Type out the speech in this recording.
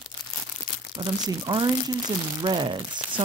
But I'm seeing oranges and reds. So